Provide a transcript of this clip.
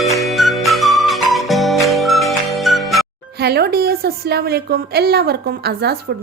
Hello dears, അസ്സലാമു അലൈക്കും. എല്ലാവർക്കും അസാസ് ഫുഡ്.